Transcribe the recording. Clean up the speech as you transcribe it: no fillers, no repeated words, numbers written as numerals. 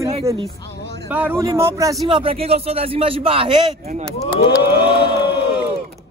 Feliz. Barulho e mão pra cima pra quem gostou das rimas de Barreto. É nóis.